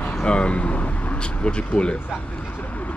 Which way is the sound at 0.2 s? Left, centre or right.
Centre.